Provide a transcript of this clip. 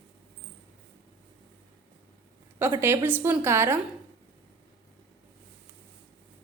1 table spoon కారం.